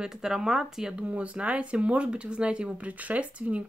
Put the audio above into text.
Этот аромат, я думаю, знаете. Может быть, вы знаете его предшественник.